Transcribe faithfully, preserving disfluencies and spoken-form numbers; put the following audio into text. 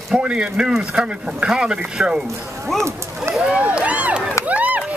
Poignant news coming from comedy shows.